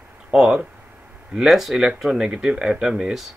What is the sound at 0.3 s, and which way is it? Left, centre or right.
Speech, centre.